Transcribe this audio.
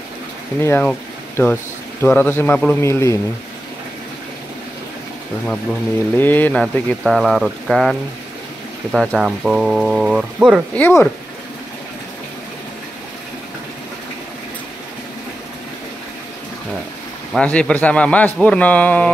Ini yang dos 250 mili ini. 250 mili nanti kita larutkan, kita campur. Bur, ini bur. Nah, masih bersama Mas Purno.